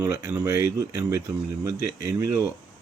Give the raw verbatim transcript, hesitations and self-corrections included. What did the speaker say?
వందల ఎనభై ఐదు ఎనభై తొమ్మిది మధ్య ఎనిమిదవ.